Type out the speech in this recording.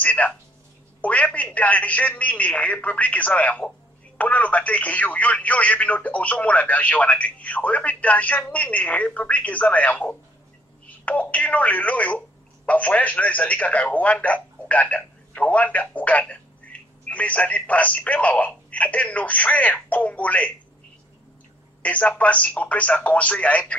Sénat, oyebi danger nini république eza na yango? Mpo naloba te ke yo oyebi, ozomona danger wana te. Oyebi danger nini république eza na yango? Mpo kino lelo oyo bavoyage na yo ezali kaka Rwanda, Uganda, Rwanda, Uganda. Mais ezali mpasi mpe mawa. Et nos frères congolais, eza mpasi kopesa conseil ya.